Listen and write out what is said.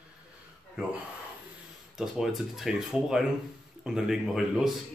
Ja, das war jetzt die Trainingsvorbereitung und dann legen wir heute los.